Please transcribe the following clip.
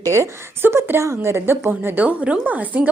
சுபத்ரா அங்கிருந்து போனதும் ரொம்ப அசிங்க.